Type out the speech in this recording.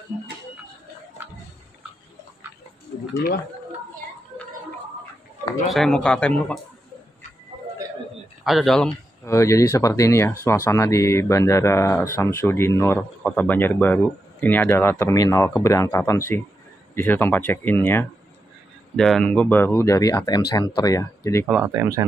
Dulu ah. Saya mau ke ATM dulu, Pak. Ada dalam. Jadi seperti ini ya suasana di Bandara Syamsudin Noor, Kota Banjarbaru. Ini adalah terminal keberangkatan sih. Di situ tempat check-innya. Dan gue baru dari ATM Center ya. Jadi kalau ATM Center